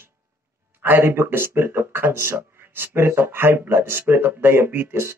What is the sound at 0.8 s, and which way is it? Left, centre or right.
Speech, right.